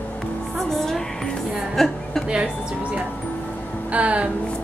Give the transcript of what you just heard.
Sisters. Yeah, they are sisters, yeah.